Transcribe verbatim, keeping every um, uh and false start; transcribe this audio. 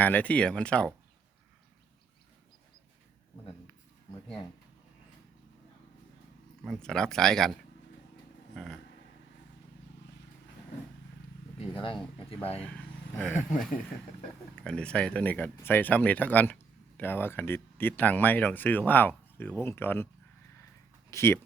นาทีอะมันเศร้า มันนั่นมือแห้ง มันสลับสายกัน อ่า พี่กำลังอธิบาย เออ คันที่ใส่ตัวนี้ก็ใส่ซ้ำนี่เท่ากัน แต่ว่าคันที่ติดตั้งไม่ต้องซื้อว่าวซื้อวงจร ขีบ